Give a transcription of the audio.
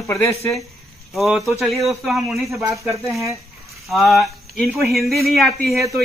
प्रदेश से। तो चलिए दोस्तों, हम उन्हीं से बात करते हैं। इनको हिंदी नहीं आती है तो।